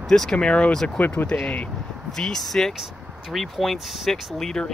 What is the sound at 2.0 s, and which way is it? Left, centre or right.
Speech, centre.